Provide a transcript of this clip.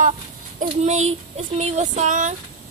It's me, Rasan.